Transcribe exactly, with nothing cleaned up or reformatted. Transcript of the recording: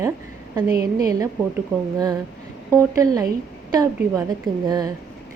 அந்த எண்ணெயில் போட்டுக்கோங்க. போட்டு லைட்டாக அப்படி வதக்குங்க.